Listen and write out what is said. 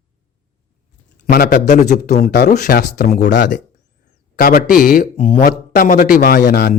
మన పెద్దలు చెప్తూ ఉంటారు, శాస్త్రం కూడా అదే. కాబట్టి మొట్టమొదటి వాయనాన్ని.